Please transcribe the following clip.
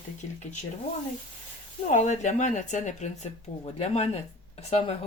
Тільки червоний. Ну, але для мене це не принципово. Для мене саме